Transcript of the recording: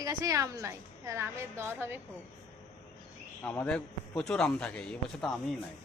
গাছেই আম নাই, আর আমের দর হবে খুব। আমাদের প্রচুর আম থাকে, এবছর তো আমই নাই।